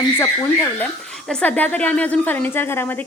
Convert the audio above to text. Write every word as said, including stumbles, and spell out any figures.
जपून ठेवलं आहे. तर सध्या तरी आम्ही अजून फर्निचर घरामध्ये.